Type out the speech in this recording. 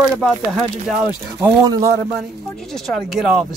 Worried about the $100. I want a lot of money. Why don't you just try to get off?